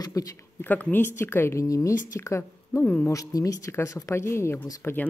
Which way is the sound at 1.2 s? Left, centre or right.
Left.